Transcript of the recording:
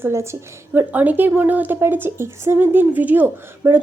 ফেলেছি। এবার অনেকের মনে হতে পারে যে এক্সামের দিন ভিডিও, মানে।